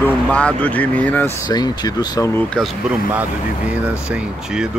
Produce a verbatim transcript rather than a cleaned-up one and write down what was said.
Brumado de Minas, sentido São Lucas, Brumado de Minas, sentido